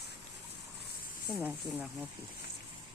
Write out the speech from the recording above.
เฮ็ดหยังกินล่ะหัวปี